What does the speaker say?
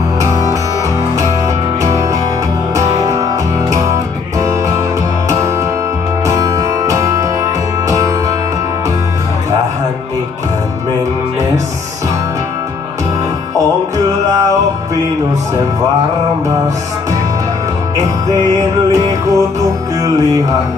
Tähän ikään mennessä on kyllä oppinut sen varmasti, ettei en liikutu kyllä ihan.